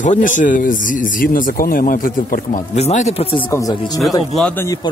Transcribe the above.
Згодні, що згідно закону я маю платити в паркомат. Ви знаєте про цей закон взагалі? Чи ви Не так обладнані.